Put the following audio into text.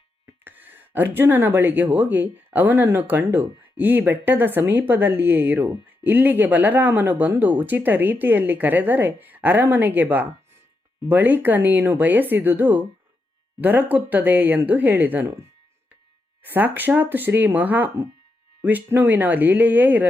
ಅರ್ಜುನನ ಬಳಿಗೆ ಹೋಗಿ ಅವನನ್ನು ಕಂಡು, ಈ ಬೆಟ್ಟದ ಸಮೀಪದಲ್ಲಿಯೇ ಇರು, ಇಲ್ಲಿಗೆ ಬಲರಾಮನು ಬಂದು ಉಚಿತ ರೀತಿಯಲ್ಲಿ ಕರೆದರೆ ಅರಮನೆಗೆ ಬಾ, ಬಳಿಕ ನೀನು ಬಯಸಿದುದು ದೊರಕುತ್ತದೆ ಎಂದು ಹೇಳಿದನು. ಸಾಕ್ಷಾತ್ ಶ್ರೀ ಮಹಾವಿಷ್ಣುವಿನ ಲೀಲೆಯೇ ಇರಬೇಕು.